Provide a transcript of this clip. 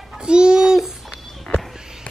Cheese.